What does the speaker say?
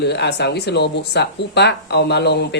รืออาสังวิสโลบุสะภุปะเอามาลงเป็